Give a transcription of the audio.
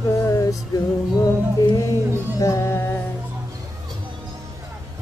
Birds go walking by.